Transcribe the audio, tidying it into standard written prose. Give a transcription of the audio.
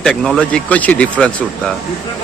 Technology कशी difference उरता?